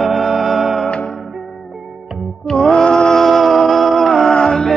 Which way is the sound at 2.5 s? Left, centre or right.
Centre.